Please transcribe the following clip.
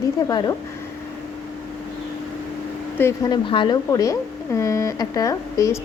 দিতে পারো। তো এখানে ভালো করে একটা পেস্ট।